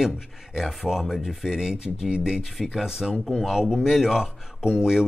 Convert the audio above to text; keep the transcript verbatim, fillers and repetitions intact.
É a forma diferente de identificação com algo melhor, com o eu.